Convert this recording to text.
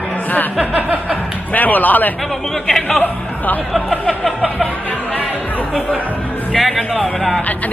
อ่ะแม่หัวเราะเลย แม่บอกมึงก็แกล้งเขา แกล้งกันตลอดเวลา อัน